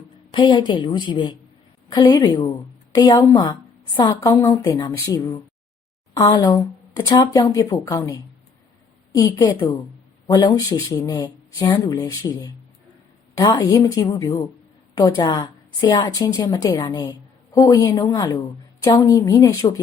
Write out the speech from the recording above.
ဖဲရိုက်တဲ့လူချည်းပဲ။ကလေးတွေကိုတယောက်မှစာကောင်းကောင်းသင်တာမရှိဘူး။အားလုံးတခြားပြောင်းပစ်ဖို့ကောင်းတယ်။ဤကဲ့သို့ဝလုံးရှည်ရှည်နဲ့ရမ်းသူလည်းရှိတယ်။ဒါအရေးမကြီးဘူးဗျ။တော်ကြာဆရာအချင်းချင်းမတည့်တာနဲ့ဟိုအရင်တုန်းကလိုကျောင်းကြီးမီးနဲ့ရှို့ပစ်။